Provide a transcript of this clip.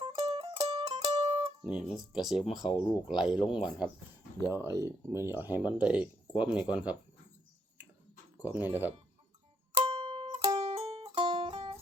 นี่มันกระเสียมาเข้าลูกไหลลงก่อนครับ เดี๋ยวไอ้มือนี้เอาให้มันได้ควบนี่ก่อนครับ ควบนี่เลยครับ